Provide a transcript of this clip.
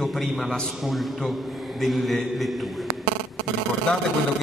Prima l'ascolto delle letture. Vi ricordate quello che